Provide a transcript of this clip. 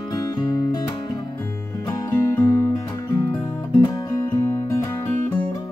(no speech)